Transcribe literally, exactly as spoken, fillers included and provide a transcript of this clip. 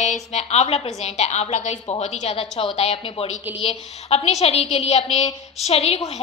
इसमें आंवला प्रेजेंट है। आंवला गाइस बहुत ही ज़्यादा अच्छा होता है अपने बॉडी के लिए, अपने शरीर के लिए, अपने शरीर को।